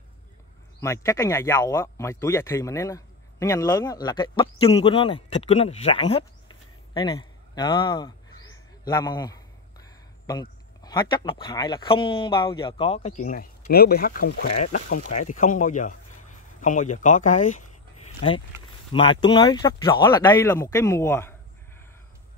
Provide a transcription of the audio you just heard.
Mà các cái nhà giàu á, mà tuổi dậy thì mà nó nhanh lớn á, là cái bắp chân của nó này, thịt của nó rạn hết. Đây nè, đó là bằng hóa chất độc hại, là không bao giờ có cái chuyện này. Nếu pH không khỏe, đất không khỏe thì không bao giờ có cái đấy. Mà Tuấn nói rất rõ là đây là một cái mùa.